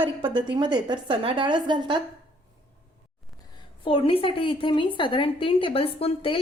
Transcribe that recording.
पद्धतीमध्ये तर चणा डाळच घालतात. फोडणीसाठी इथे मी साधारण 3 टेबलस्पून तेल.